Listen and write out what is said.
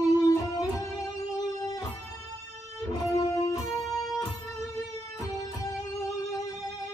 (no speech)